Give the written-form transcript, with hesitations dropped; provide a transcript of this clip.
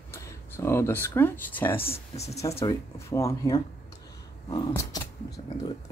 So the scratch test is a test that we perform here. I'm just gonna do it.